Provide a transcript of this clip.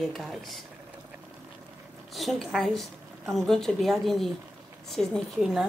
Guys. So guys, I'm going to be adding the seasoning cube now.